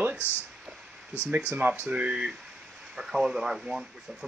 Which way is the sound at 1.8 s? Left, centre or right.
Right.